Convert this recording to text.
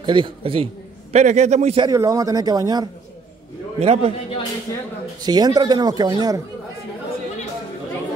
¿Qué dijo? Que sí. Pero es que este es muy serio, lo vamos a tener que bañar. Mira pues. Si entra tenemos que bañar.